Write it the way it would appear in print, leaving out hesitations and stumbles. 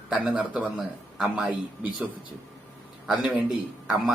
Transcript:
തന്നെ നിർത്തുമെന്ന് അമ്മായി വിശ്വസിച്ചു. അതിനുവേണ്ടി അമ്മ.